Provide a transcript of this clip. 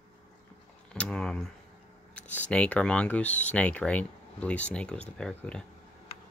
Snake or mongoose? Snake, right? I believe snake was the barracuda.